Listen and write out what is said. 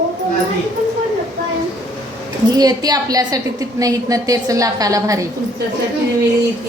येते आपल्यासाठी तिथनं इथनं तेच लाखाला भारी. तुमच्यासाठी मी.